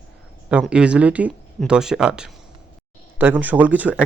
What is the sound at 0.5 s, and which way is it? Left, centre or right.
Speech, centre.